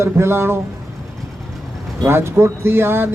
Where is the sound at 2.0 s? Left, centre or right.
Right.